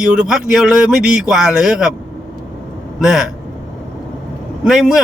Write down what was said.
อยู่พรรคเดียวเลยไม่ดีกว่าเหรอครับ นะ ในเมื่อ